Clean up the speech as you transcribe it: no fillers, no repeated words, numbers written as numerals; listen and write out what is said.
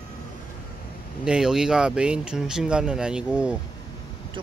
근데 여기가 메인 중심가는 아니고.